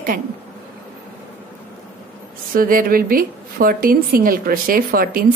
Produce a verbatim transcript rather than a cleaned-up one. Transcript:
Second. So there will be fourteen single crochet, fourteen.